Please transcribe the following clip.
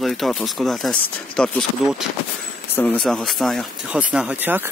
Tartózkodót ezt nem igazán használhatják.